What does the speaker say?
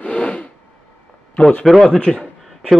Вот сперва, значит,